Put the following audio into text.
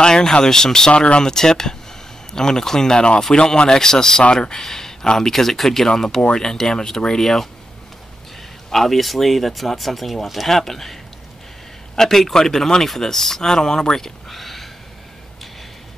Iron, how there's some solder on the tip. I'm going to clean that off. We don't want excess solder because it could get on the board and damage the radio. Obviously, that's not something you want to happen. I paid quite a bit of money for this. I don't want to break it.